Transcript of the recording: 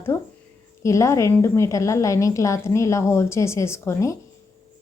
ఇలా 2 మీటర్ల లైనింగ్ క్లాత్ని ఇలా హోల్ చేసేసుకొని.